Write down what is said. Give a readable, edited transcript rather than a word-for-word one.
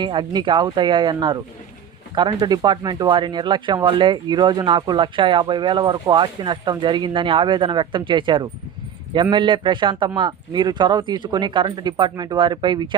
అగ్నికి ఆహుతయ్యాయన్నారు. Current department వారి నిర్లక్ష్యం వల్లే ఈరోజు నాకు 1,50,000 వరకు ఆస్తి నష్టం జరిగిందని ఆవేదన వ్యక్తం చేశారు. ఎమ్మెల్యే ప్రశాంతమ్మ, మీరు చొరవ తీసుకుని కరెంటు డిపార్ట్మెంట్ వారిపై విచారణ.